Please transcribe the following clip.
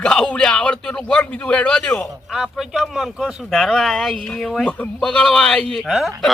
ગાવું લે આવડતું એટલું કોણ બીજું હેડવા દ્યો. આપણે ચો મનકો સુધારવા આયા છીએ હોય? બગાડવા આવીએ. હા.